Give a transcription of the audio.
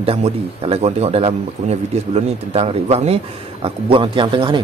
Dah modi. Kalau korang tengok dalam aku punya video sebelum ni tentang reed valve ni, aku buang tiang tengah ni.